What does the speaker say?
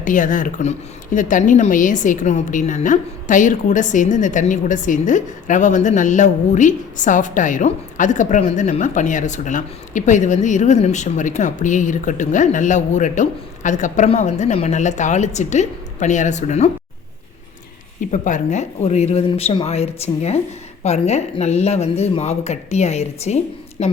கட்டியாக தான் இருக்கணும். இந்த தண்ணி நம்ம ஏன் சேர்க்குறோம் அப்படின்னா, தயிர் கூட சேர்ந்து இந்த தண்ணி கூட சேர்ந்து ரவை வந்து நல்லா ஊறி சாஃப்ட் ஆயிரும். அதுக்கப்புறம் வந்து நம்ம பணியாரம் சுடலாம். இப்போ இது வந்து 20 நிமிஷம் வரைக்கும் அப்படியே இருக்கட்டுங்க, நல்லா ஊறட்டும். அதுக்கப்புறமா வந்து நம்ம நல்லா தாளிச்சிட்டு பணியாரம் சுடணும். இப்போ பாருங்கள், ஒரு 20 நிமிஷம் ஆயிடுச்சுங்க. பாருங்கள், நல்லா வந்து மாவு கட்டி ஆயிடுச்சு. நம்ம